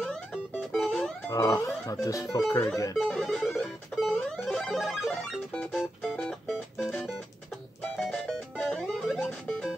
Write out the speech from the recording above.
Ah, not this fucker again.